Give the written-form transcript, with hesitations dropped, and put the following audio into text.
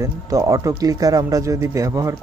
তো auto clicker আমরা যদি ব্যবহার